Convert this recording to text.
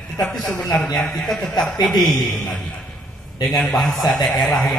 Tetapi sebenarnya kita tetap pede sebenarnya dengan bahasa daerah yang